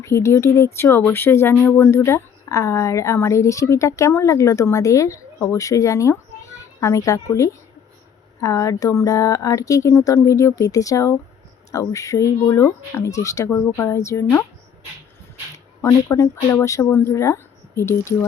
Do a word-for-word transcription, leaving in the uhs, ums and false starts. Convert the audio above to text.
ভিডিওটি দেখছো অবশ্যই জানিও বন্ধুরা, আর আমার এই রেসিপিটা কেমন লাগলো তোমাদের অবশ্যই জানিও। আমি কাকুলি, আর তোমরা আর কি কি নতুন ভিডিও পেতে চাও অবশ্যই বলো, আমি চেষ্টা করব করার জন্য। অনেক অনেক ভালোবাসা বন্ধুরা ভিডিওটি।